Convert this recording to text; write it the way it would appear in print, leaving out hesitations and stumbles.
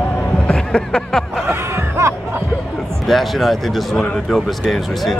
Dash and I think this is one of the dopest games we've seen.